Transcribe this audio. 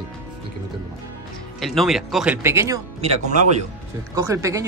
Hay que meterlo más. No, mira, coge el pequeño, mira cómo lo hago yo. Sí. Coge el pequeño.